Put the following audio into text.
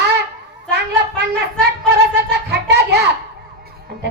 चांगला 50-60 परसाचा खड्डा घ्या आणि त्या.